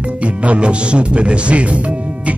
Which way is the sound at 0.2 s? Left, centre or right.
Right.